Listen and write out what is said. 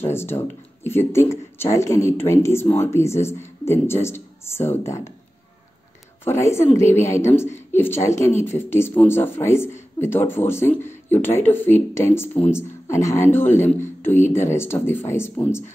Stressed out. If you think child can eat 20 small pieces, then just serve that. For rice and gravy items, if child can eat 50 spoons of rice without forcing, you try to feed 10 spoons and handhold him to eat the rest of the 5 spoons.